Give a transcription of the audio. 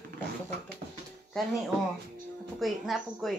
Kani oh. Napo koy.